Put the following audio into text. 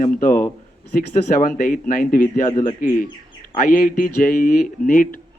తో 6th, 7th, 8th, 9th విద్యార్థులకి IIT, JEE, neat.